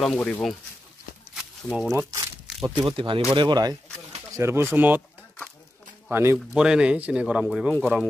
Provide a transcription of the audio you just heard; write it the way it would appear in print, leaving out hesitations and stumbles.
Gorom guribong. Sumogunot potti potti pani bore borai. Serbo sumot pani borenei sini gorom guribong, gorom.